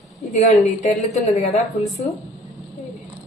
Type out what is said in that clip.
ఇదిగోండి తెర్లుతున్నది కదా పులుసు.